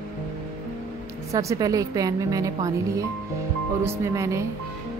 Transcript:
सबसे पहले एक पैन में मैंने पानी लिया और उसमें मैंने